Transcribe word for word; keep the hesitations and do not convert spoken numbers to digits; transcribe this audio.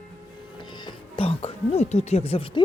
Так, ну і тут, як завжди,